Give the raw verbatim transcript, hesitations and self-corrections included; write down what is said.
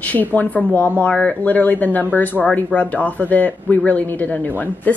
Cheap one from Walmart. Literally the numbers were already rubbed off of it. We really needed a new one. This